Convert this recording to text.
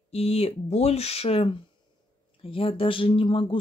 И больше я даже не могу.